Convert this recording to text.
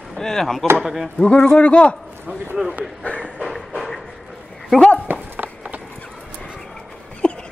ए, हमको पता क्या? रुको, रुको, रुको। हम कितना रुके? रुको।